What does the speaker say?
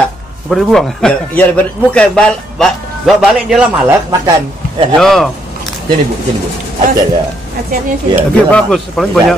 Baru dibuang. Ya, ya, bukan, gua balik dia lah malak makan. Yo. Sini, Bu, sini, Bu. Acar ya. Acarnya sini. Iya. Oke, bagus. Paling banyak.